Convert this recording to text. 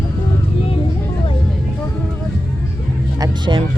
At syempre,